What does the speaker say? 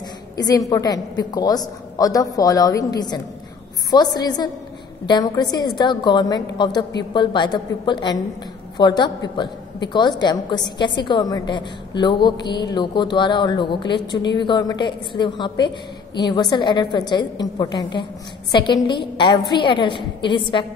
Is important because of the following reason. First reason, democracy is the government of the people, by the people and for the people. Because democracy कैसी government है? लोगों की, लोगों द्वारा और लोगों के लिए चुनी हुई गवर्नमेंट है, इसलिए वहाँ पे universal adult franchise important है। Secondly, every adult irrespective.